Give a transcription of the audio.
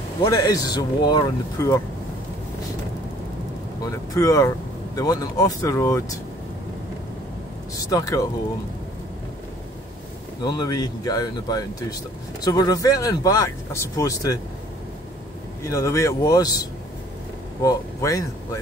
What it is is a war on the poor. On the poor, they want them off the road, stuck at home. The only way you can get out and about and do stuff. So we're reverting back, I suppose, to, you know, the way it was. What, when? Like